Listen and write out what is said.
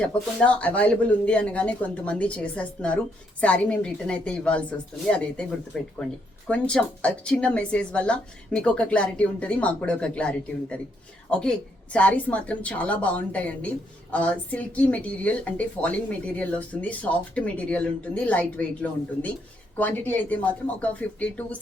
చెప్పకుండా అవైలబుల్ ఉంది అనగానే కొంతమంది చేసేస్తున్నారు. శారీ మేము రిటర్న్ అయితే ఇవ్వాల్సి వస్తుంది, అదైతే గుర్తుపెట్టుకోండి. కొంచెం చిన్న మెసేజ్ వల్ల మీకు ఒక క్లారిటీ ఉంటుంది, మాకు కూడా ఒక క్లారిటీ ఉంటుంది. ఓకే, శారీస్ మాత్రం చాలా బాగుంటాయండి. సిల్కీ మెటీరియల్ అంటే ఫాలింగ్ మెటీరియల్ వస్తుంది, సాఫ్ట్ మెటీరియల్ ఉంటుంది, లైట్ వెయిట్లో ఉంటుంది. క్వాంటిటీ అయితే మాత్రం ఒక 50 టు